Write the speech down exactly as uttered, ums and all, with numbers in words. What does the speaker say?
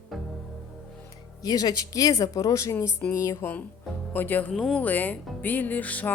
Їжачки, запорошені снігом, одягнули білі шапки.